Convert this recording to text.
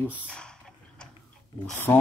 O som.